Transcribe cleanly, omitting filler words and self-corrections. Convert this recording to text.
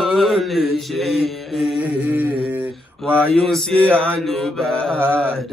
كل شيء ويسأل بعد.